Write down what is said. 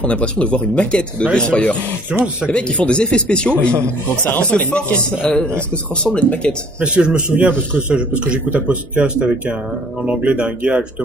On a l'impression de voir une maquette de Destroyer. Les mecs, ils font des effets spéciaux et ils Donc ça ressemble à une maquette. À ce que ça ressemble à une maquette. Parce que je me souviens, parce que j'écoute un podcast en anglais d'un gars justement.